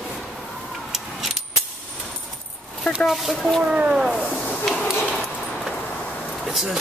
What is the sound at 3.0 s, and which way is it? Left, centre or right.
Speech, centre.